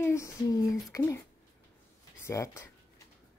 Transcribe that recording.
Here she is. Come here. Sit.